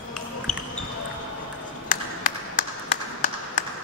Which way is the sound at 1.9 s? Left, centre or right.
Left.